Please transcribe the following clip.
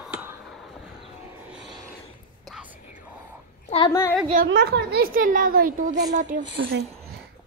Yo mejor de este lado y tú del otro. Ok.